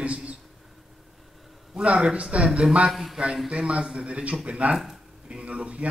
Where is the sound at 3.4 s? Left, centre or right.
Right.